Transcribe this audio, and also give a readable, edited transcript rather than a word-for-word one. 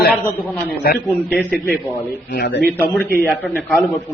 చదువుకున్నాను నేను. ఉంటే సెటిల్ అయిపోవాలి. అదే. మీ తమ్ముడికి ఎక్కడ నేను కాలు పట్టుకుంటా.